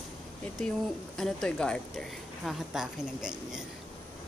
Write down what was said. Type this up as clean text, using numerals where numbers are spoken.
Ito yung, ano to, garter. Hahatakin ng ganyan.